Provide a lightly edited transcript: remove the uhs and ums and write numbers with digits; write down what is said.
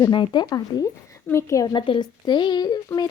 అయితే అది మీకు ఏమన్నా తెలిస్తే మీరు.